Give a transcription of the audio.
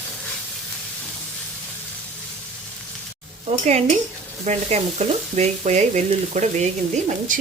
Okay అండి, బెండకాయ ముక్కలు వేగిపోయాయి, వెల్లుల్లి కూడా వేగింది, మంచి.